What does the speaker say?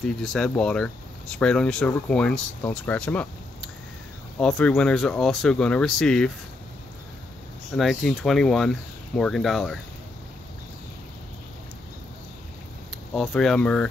Just add water, spray it on your silver coins, don't scratch them up. All three winners are also going to receive a 1921 Morgan dollar. All three of them are